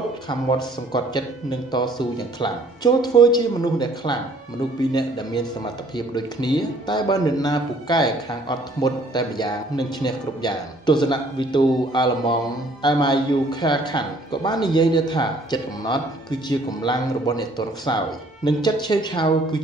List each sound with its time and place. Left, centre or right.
0.9 s a man's voice: centre